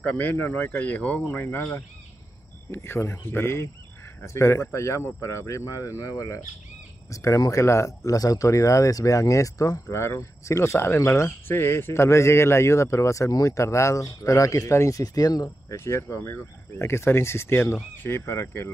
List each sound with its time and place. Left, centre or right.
0.0 s speech: centre; by 15.5 s left
15.7 s speech: left